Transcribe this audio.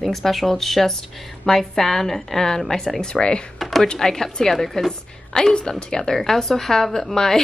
Special. It's just my fan and my setting spray, which I kept together because I use them together. I also have my